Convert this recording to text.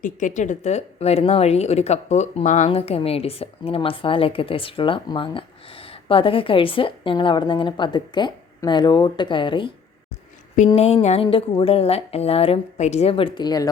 Ticket എടുത്ത് വരുന്ന വഴി ഒരു കപ്പ് മാങ്ങയൊക്കെ മേടിച്ച്, ഇങ്ങനെ മസാലയൊക്കെ തേച്ചിട്ടുള്ള മാങ്ങ. അപ്പോൾ അതൊക്കെ കഴിച്ച് ഞങ്ങൾ അവിടെ നിന്ന് ഇങ്ങനെ പതുക്കെ മേലോട്ട് കയറി. പിന്നെ ഞാൻ എന്റെ കൂടെയുള്ള എല്ലാവരും പരിചയപ്പെടുത്തില്ലല്ലോ.